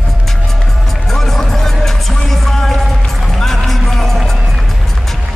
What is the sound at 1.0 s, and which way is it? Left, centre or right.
Music, centre.